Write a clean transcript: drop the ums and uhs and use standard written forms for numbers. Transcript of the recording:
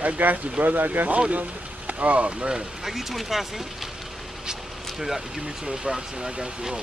I got you, brother. I got you. Oh, man. I give you 25 cents. Give me 25 cents. I got you.